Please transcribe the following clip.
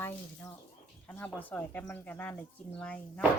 พี่น้องคันเฮาบ่ซอยกันมันก็น่าได้กินไวเนาะ